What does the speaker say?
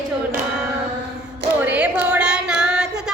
છો નાથ. ઓરે ભોળાનાથ.